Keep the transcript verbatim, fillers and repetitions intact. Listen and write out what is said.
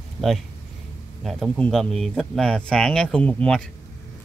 Đây, hệ thống khung gầm thì rất là sáng nhé, không mục mọt.